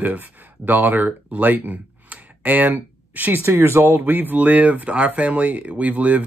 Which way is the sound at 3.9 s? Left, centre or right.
Right.